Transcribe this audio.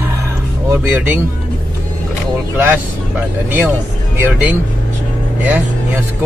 Old building, old class, but a new building, yeah, new school.